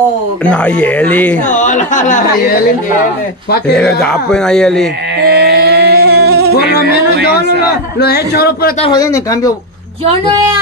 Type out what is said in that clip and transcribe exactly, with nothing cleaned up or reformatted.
Nayeli. No, la Nayeli. De verdad, pues, Nayeli. Por lo menos yo lo, lo he hecho solo por estar jodiendo, en cambio. Yo no he